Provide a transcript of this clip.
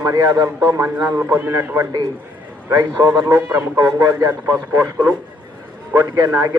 మర్యాదలతో మన్ననలు పొందినటువంటి రైతు సోదరులు, ప్రముఖ ఒంగోలు జాతి పశు పోషకులు గొటికే నాగి.